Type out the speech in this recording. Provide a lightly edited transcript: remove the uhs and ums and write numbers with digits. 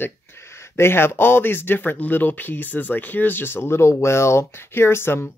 They have all these different little pieces, like here's just a little well, here are some